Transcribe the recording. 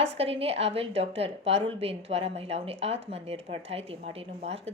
ખાસ કરીને આવેલ ડોક્ટર પારુલબેન દ્વારા મહિલાઓને આત્મનિર્ભર થાય તે માટેનું માર્ગ.